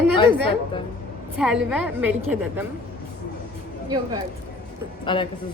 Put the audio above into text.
Ne dedim? Selve Melike dedim. Yok artık. Alakasız.